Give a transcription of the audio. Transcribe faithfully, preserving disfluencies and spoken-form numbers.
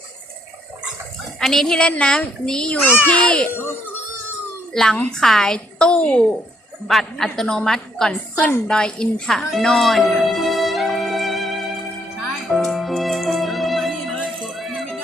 อันนี้ที่เล่นน้ำนี้อยู่ที่ หลังขายตู้บัตรอัตโนมัติก่อนขึ้นดอยอินทนนท์ ใช่ เดินลงมานี่เลย